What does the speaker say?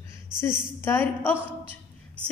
Sister أخت.